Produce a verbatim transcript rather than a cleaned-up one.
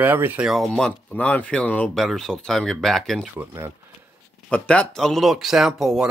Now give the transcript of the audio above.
Everything all month, but now I'm feeling a little better, so it's time to get back into it, man. But that's a little example of what